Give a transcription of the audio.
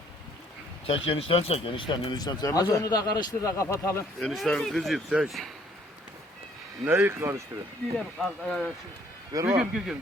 Çek enişten çek, enişten, enişten çekmez. Az onu da karıştır da kapatalım. Enişten kızı çek. Neyi karıştırıyor? Bir gügüm Ver bana. gügüm.